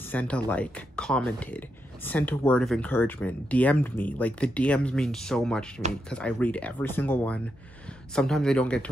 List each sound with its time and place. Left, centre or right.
0.1 s speech: centre